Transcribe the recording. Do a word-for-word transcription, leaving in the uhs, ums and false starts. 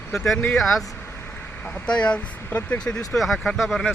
तर त्यांनी आज आता या प्रत्यक्ष दिसतोय हा खड्डा भरण्यास.